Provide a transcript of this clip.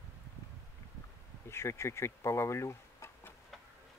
Еще чуть-чуть половлю.